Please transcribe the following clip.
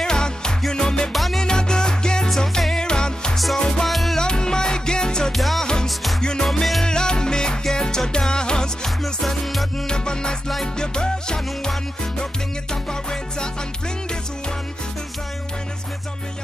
You know me born in the ghetto era, so I love my ghetto dance. You know me love me ghetto dance. Me say nothing ever nice like the version one. No fling it operator and fling this one. Zion Smith on me.